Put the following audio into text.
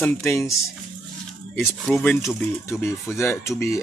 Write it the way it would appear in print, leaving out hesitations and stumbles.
Some things is proven to be.